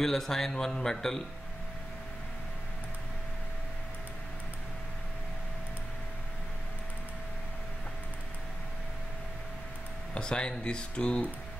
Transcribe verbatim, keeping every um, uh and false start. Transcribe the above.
Will assign one metal. Assign this to.